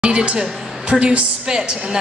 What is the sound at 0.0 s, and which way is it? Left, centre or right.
Music, right.